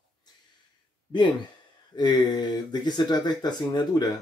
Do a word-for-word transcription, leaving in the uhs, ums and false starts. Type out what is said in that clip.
Bien, eh, ¿de qué se trata esta asignatura?